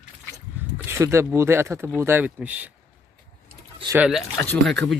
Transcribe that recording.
Şurada buğday ata ata buğday bitmiş. Şöyle aç bakayım kapıyı.